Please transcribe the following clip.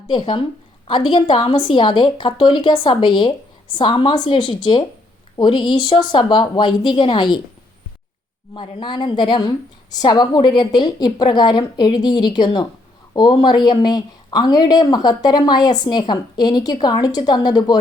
അദ്ദേഹം അധികം താമസിയാതെ കത്തോലിക്ക സഭയെ സമാശ്ലേഷിച്ച് ഒരു ഈശോസഭ വൈദികനായി. മരണാനന്തരം ശവകുടീരത്തിൽ ഇപ്രകാരം എഴുതിയിരിക്കുന്നു: ഓ മറിയമ്മേ, അങ്ങയുടെ മഹത്തരമായ സ്നേഹം എനിക്ക് കാണിച്ചു തന്നതുപോലെ.